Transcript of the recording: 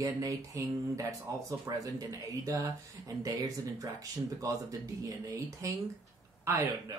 DNA thing that's also present in Ada, and there's an interaction because of the DNA thing. I don't know.